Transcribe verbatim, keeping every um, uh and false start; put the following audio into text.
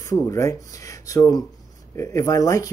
Food, right? So if I like